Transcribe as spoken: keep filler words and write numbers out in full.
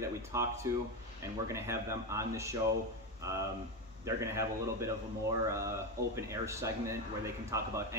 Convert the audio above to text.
That we talk to, and we're gonna have them on the show. Um, they're gonna have a little bit of a more uh, open air segment where they can talk about.